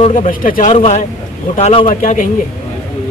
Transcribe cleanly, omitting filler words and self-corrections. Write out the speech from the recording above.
करोड़ का भ्रष्टाचार हुआ है, घोटाला हुआ, क्या कहेंगे?